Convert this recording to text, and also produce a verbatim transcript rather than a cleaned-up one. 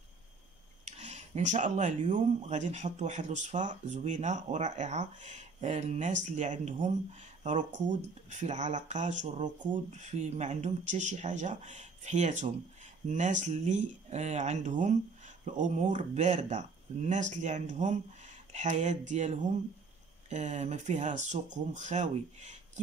ان شاء الله اليوم غادي نحط واحد الوصفة زوينة ورائعة للناس اللي عندهم ركود في العلاقات والركود في ما عندهم حتى شي حاجة في حياتهم، الناس اللي عندهم الأمور باردة، الناس اللي عندهم الحياة ديالهم ما فيها سوقهم خاوي.